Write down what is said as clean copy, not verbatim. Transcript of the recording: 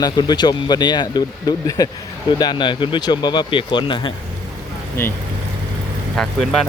นะคุณผู้ชมวันนี้ดูดันหน่อยคุณผู้ชมเพราะว่าเปียกฝนนะฮะ นี่ ผักพื้นบ้าน